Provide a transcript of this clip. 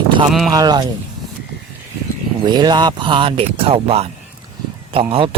ทำอะไร เวลาพาเด็กเข้าบ้าน ต้องเอา